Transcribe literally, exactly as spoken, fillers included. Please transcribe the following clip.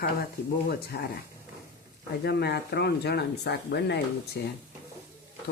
ખાવાથી બહુ જ સારા. આજે અમે આ ત્રણ જણાનું શાક બનાવ્યું છે.